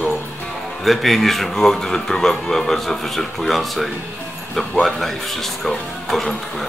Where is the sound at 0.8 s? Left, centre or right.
Centre.